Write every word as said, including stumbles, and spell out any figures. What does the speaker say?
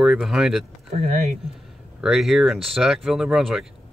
Story behind it. Freaking right. Right here in Sackville, New Brunswick.